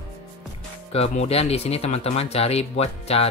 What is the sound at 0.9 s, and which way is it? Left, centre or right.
Speech, left.